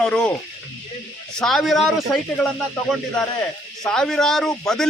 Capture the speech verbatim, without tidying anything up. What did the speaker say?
ಅವರು ಸಾವಿರಾರು ಸೈಟ್ಗಳನ್ನ ತಗೊಂಡಿದ್ದಾರೆ, ಸಾವಿರಾರು ಬದಲಿ.